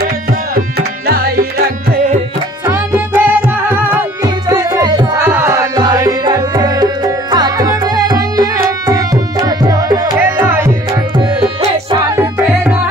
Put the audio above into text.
लाई रंग शान बेरंगी लाई रंग। शान।